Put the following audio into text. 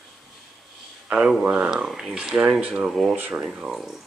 Oh wow, he's going to the watering hole.